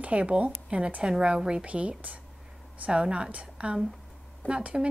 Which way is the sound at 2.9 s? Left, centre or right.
Right.